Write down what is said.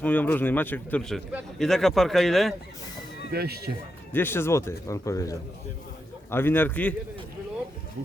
Mówią różny, Maciek Turczyk. I taka parka ile? 200. 200 zł, pan powiedział. A winerki?